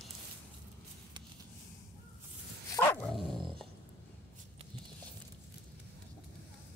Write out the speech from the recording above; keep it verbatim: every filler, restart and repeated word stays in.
(no speech)